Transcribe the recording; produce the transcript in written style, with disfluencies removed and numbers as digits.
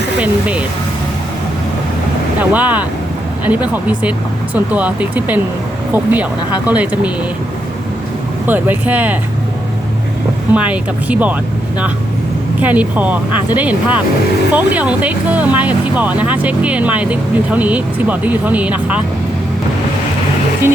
จะเป็นเบส แต่ว่าอันนี้เป็นของ preset ส่วนตัวติ๊กที่เป็นโฟล์กเดี่ยวนะคะ ก็เลยจะมี เปิดไว้แค่ ไมค์กับคีย์บอร์ดนะ แค่นี้พออาจจะได้เห็นภาพโฟล์กเดี่ยวของติ๊กคือไมค์กับคีย์บอร์ดนะคะ เช็ค gain ไมค์ติ๊กอยู่เท่านี้คีย์บอร์ดติ๊กอยู่เท่านี้นะคะ